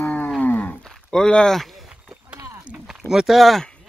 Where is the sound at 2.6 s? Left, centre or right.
Centre.